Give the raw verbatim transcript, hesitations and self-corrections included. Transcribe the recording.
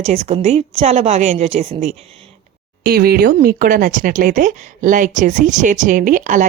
చేసుకుంది, చాలా బాగా ఎంజాయ్ చేసింది. ఈ వీడియో మీకు కూడా నచ్చినట్లయితే లైక్ చేసి షేర్ చేయండి. అలా.